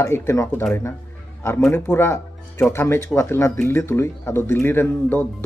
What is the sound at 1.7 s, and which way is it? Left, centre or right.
Speech, left.